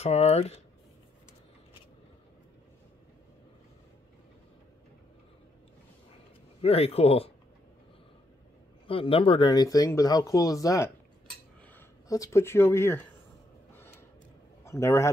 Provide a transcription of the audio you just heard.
Card. Very cool. Not numbered or anything, but how cool is that? Let's put you over here. I've never had